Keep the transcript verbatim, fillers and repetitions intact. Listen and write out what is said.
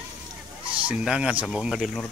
Sindangan, Zamboanga del Norte.